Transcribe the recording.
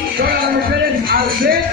Todas las mujeres al centro.